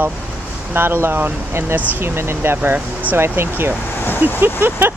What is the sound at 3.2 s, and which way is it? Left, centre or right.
Speech, right.